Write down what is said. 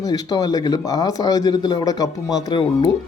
ഇഷ്ടമല്ലെങ്കിലും ആ സാഹചര്യത്തിൽ അവിടെ കപ്പ് മാത്രമേ ഉള്ളൂ.